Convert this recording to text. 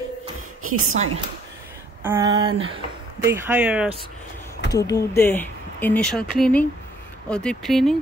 His sign. And they hire us to do the initial cleaning or deep cleaning.